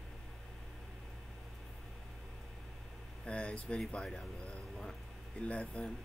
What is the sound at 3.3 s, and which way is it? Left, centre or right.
Speech, centre.